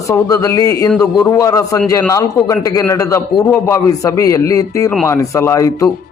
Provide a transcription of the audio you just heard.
ಸೌಧದಲ್ಲಿ ಇಂದು ಗುರುವಾರ ಸಂಜೆ 4 ಗಂಟೆಗೆ ನಡೆದ ಪೂರ್ವಭಾವಿ ಸಭೆಯಲ್ಲಿ ತೀರ್ಮಾನಿಸಲಾಯಿತು.